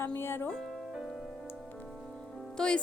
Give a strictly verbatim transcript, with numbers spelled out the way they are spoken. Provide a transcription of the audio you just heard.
আমি আৰু। তো।